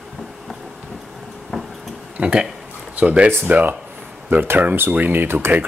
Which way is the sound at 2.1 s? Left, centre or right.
Right.